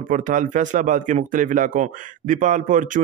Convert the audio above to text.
थल, फैसलाबाद के मुख्तलिफ इलाकों, दीपालपुर।